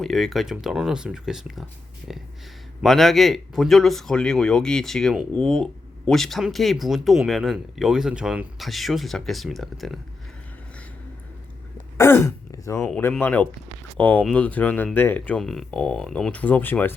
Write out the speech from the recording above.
여기까지 좀 떨어졌으면 좋겠습니다. 예. 만약에 본전 로스 걸리고 여기 지금 53K 부근 또 오면은 여기선 저는 다시 숏을 잡겠습니다. 그때는. 그래서 오랜만에 업로드 드렸는데 좀 너무 두서없이 말씀.